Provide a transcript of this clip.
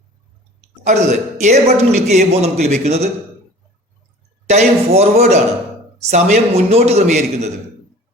അടുത്തത് A button click ചെയ്യുമ്പോൾ നമുക്ക് ലഭിക്കുന്നത് ടൈം ഫോർവേഡ് ആണ്, സമയം മുന്നോട്ട് ക്രമീകരിക്കുന്നതിന്.